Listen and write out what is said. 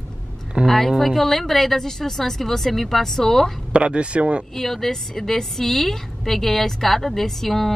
Aí foi que eu lembrei das instruções que você me passou. Pra descer um... E eu desci, peguei a escada, desci um.